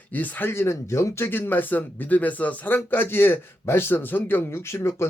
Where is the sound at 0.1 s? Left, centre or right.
Left.